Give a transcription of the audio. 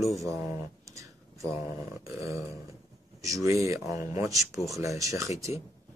Vont jouer un match pour la charité.